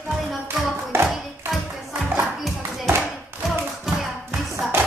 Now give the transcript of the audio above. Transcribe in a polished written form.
Tarina kova kuin hiili, kaikkea santaa kiusaamiseen hiili, puolustaja missä.